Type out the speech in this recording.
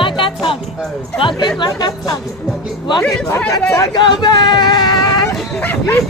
Like I talk it. Walk it like I talk it. Walk it like I talk it. Go back. You